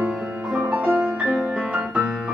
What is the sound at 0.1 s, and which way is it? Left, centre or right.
Music, right.